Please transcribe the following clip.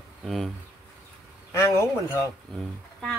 Ừ. Ăn uống bình thường. Ừ.